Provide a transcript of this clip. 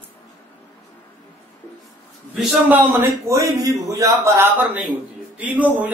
विषमबाहु माने कोई भी भुजा बराबर नहीं होती है, तीनों भुजा।